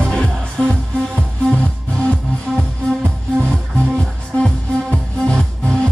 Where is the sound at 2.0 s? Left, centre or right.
Centre.